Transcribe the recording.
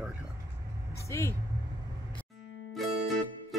See.